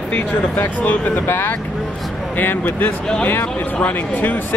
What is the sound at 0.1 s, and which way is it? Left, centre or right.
Speech, left.